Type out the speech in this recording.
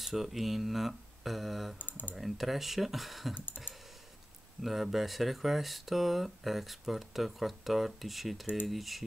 In, vabbè, in trash dovrebbe essere questo, export 14 13.